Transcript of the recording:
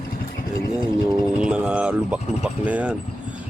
Yan, yung mga lubak-lubak na yan.